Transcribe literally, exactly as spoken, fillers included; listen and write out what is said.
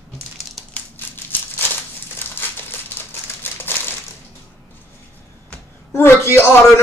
Rookie auto.